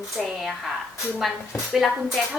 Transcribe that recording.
แจค่ะ คือมันเวลากุญแจถ้า